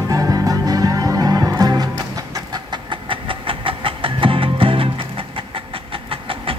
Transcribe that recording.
(no speech)